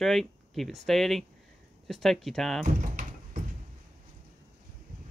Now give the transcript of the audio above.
Straight, keep it steady. Just take your time.